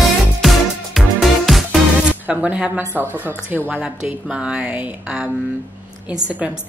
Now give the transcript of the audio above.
So I'm gonna have myself a cocktail while I update my Instagram.